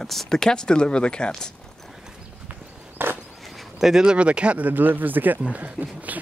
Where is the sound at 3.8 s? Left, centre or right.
Centre.